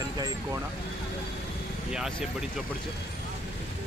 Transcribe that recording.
का एक कोना, यहाँ से बड़ी चौपड़।